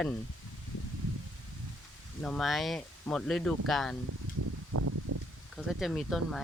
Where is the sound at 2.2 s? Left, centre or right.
Centre.